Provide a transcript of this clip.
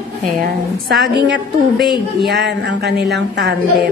Ayan. Saging at tubig. Yan ang kanilang tandem.